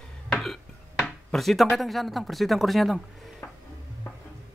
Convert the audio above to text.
Bersih tong, tong sana tong, bersih tong kursinya tong.